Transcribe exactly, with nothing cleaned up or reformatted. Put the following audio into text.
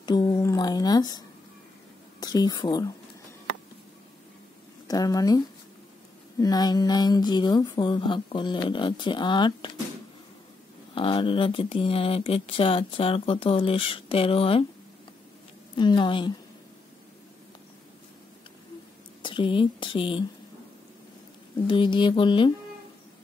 Two minus three four, তার মানে nine nine zero four ভাগ করলে এটা হচ্ছে আট, আর এটা হচ্ছে তিন আর একে চার, চার কত হলে তেরো হয়? নয়, থ্রি থ্রি, দুই দিয়ে করলে।